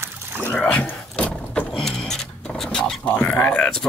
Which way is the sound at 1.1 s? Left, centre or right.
Centre.